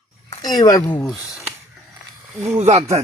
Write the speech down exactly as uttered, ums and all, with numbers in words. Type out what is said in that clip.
এইবার বুঝ বুঝ। আচ্ছা।